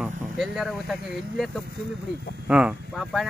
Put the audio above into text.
ಎಲ್ಲಾರ ಊತಕ್ಕೆ ಎಲ್ಲೇ ಕಬ್ಬು ತುಂಬಿ ಬಿಡಿ. ಪಾಪ.